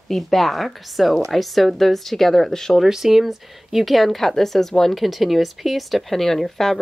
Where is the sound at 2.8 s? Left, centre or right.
Centre.